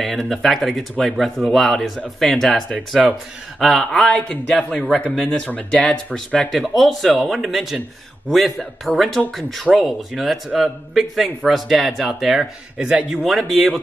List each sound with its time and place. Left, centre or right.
0.0 s a man's voice: centre
3.0 s a man's voice: centre
3.5 s a man's voice: centre
4.1 s speech: centre
6.5 s a man's voice: centre
12.8 s a man's voice: right
13.2 s a man's voice: centre